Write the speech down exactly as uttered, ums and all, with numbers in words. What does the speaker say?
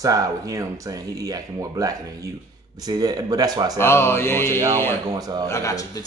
Side with him saying he, he acting more blacker than you. But see that, but that's why I said I don't wanna go Oh, yeah, yeah, yeah, into, I don't want to go into all that. I got you. The